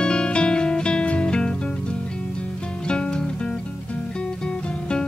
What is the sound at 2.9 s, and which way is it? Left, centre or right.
Music, left.